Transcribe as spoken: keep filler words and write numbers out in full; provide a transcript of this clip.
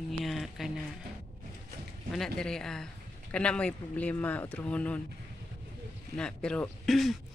Nya kana mana dire ah. Kana mo'y problema otrohonon na, pero.